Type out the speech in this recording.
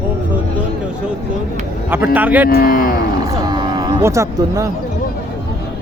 আপনার টার্গেট 75 না?